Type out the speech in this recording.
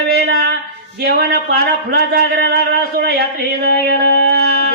वेला देवाना पाला फुला जागरा लागला सोडा यात्रे जागेला.